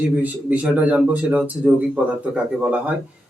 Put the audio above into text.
যে বিষয়টা জানবো সেটা হচ্ছে যৌগিক পদার্থ কাকে বলা হয়।